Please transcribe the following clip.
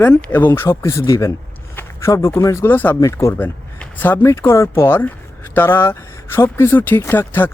এবং সব কিছু দিবেন, সব ডকুমেন্টসগুলো সাবমিট করবেন। সাবমিট করার পর তারা সব কিছু ঠিকঠাক।